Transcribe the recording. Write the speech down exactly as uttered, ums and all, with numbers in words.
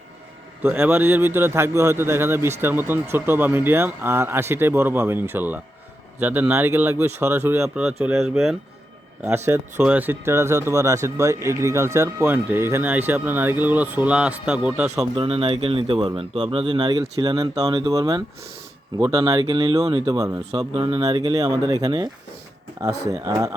তো এভারেজের ভিতরে থাকবে হয়তো দেখা যায় বিশটার মতন ছোটো বা মিডিয়াম, আর আশিটাই বড় পাবেন ইনশাল্লাহ। যাদের নারিকেল লাগবে সরাসরি আপনারা চলে আসবেন রাশেদ সোয়া সিটটার আছে অথবা রাশেদ ভাই এগ্রিকালচার পয়েন্টে। এখানে আইসে আপনার নারিকেলগুলো সোলা, আস্তা, গোটা সব ধরনের নারিকেল নিতে পারবেন। তো আপনারা যদি নারিকেল ছিলা নেন তাও নিতে পারবেন, গোটা নারিকেল নিলেও নিতে পারবেন। সব ধরনের নারিকেলই আমাদের এখানে আছে। আর।